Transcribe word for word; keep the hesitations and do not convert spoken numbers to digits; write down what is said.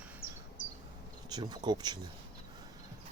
Чим в копченні.